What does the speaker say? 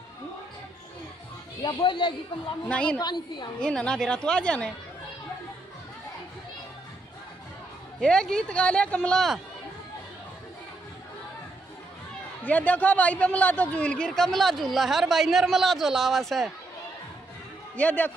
या बोलेगी कमला, मैं नहीं, पानी पी आऊं। ये ना बेरा तू आ जाने। ये गीत गा ले कमला। ये देखो भाई, बिमला तो झूल गी अर कमला झूला है, भाई निर्मला झुलावै सै। ये देखो।